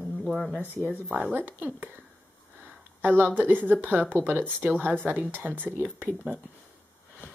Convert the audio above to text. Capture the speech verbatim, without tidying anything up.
And Laura Mercier's Violet Ink. I love that this is a purple, but it still has that intensity of pigment.